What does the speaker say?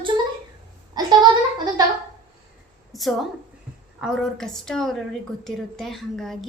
ಸುಮ್ಮನೆ ಅಲ್ಲಿ ತಗೋ, ಅದನ್ನು ತಗೋ. ಸೊ ಅವ್ರವ್ರ ಕಷ್ಟ ಅವ್ರವ್ರಿಗೆ ಗೊತ್ತಿರುತ್ತೆ, ಹಾಗಾಗಿ.